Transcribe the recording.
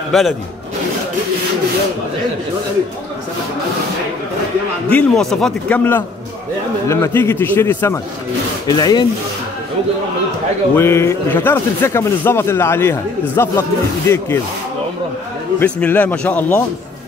بلدي. دي المواصفات الكاملة لما تيجي تشتري سمك العين، ومش هتعرف تمسكها من الظبط اللي عليها، تتزفلط من ايديك كده. بسم الله ما شاء الله.